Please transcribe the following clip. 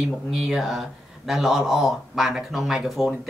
មុខងារដែលល្អល្អបាទនៅក្នុង microphone នេះ។